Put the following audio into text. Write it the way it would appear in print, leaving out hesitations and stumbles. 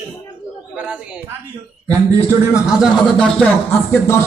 Candy স্টেডিয়ামে হাজার হাজার দর্শক আজকে।